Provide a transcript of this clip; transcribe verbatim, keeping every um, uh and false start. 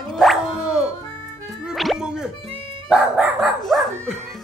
아, 왜 멍멍해?